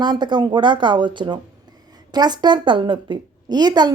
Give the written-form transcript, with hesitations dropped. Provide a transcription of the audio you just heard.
ప్రాణాంతకం కూడా కావచ్చును. క్లస్టర్ తలనొప్పి. ఈ తలనొప్పి.